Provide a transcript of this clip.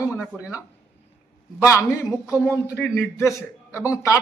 মনে করি না, বা আমি মুখ্যমন্ত্রীর নির্দেশে এবং তার।